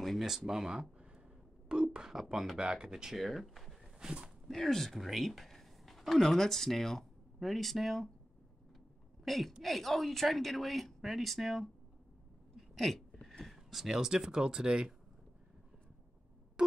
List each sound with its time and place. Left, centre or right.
0.0 s speech: centre
1.7 s whispering: centre
2.1 s speech: centre
3.2 s speech: centre
4.0 s speech: centre
4.5 s speech: centre
9.2 s a woman's voice: centre
12.5 s a sound: centre
13.7 s speech: centre
16.6 s a sound: centre